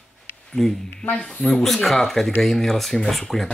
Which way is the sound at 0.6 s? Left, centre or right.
Centre.